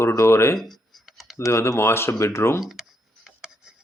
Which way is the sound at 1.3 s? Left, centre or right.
Left.